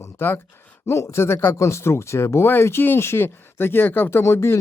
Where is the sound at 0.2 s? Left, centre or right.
Left.